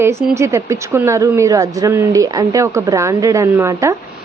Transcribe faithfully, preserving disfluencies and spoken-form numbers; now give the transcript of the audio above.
Place నుంచి తెప్పించుకున్నారు మీరు అజ్రం నుండి అంటే ఒక బ్రాండెడ్ అనమాట.